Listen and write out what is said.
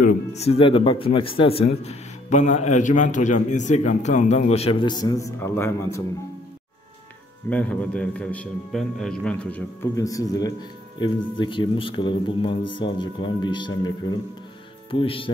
Sizler de baktırmak isterseniz bana Ercüment Hocam Instagram kanalından ulaşabilirsiniz. Allah'a emanet olun. Merhaba değerli kardeşlerim, ben Ercüment Hocam. Bugün sizlere evinizdeki muskaları bulmanızı sağlayacak olan bir işlem yapıyorum. Bu işlem